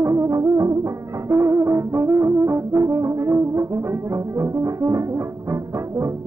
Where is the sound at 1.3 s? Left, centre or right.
Right.